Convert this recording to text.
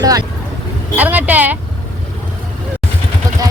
ഇറങ്ങട്ടെ.